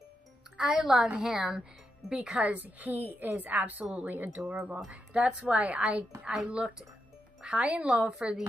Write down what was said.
I love him because he is absolutely adorable. That's why I looked high and low for the